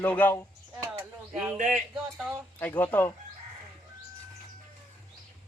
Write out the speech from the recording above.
Lugaw. Oh, lugaw. Hindi. Goto. Ay, goto.